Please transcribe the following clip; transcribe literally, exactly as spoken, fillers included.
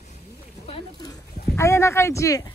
Ayan na kay G.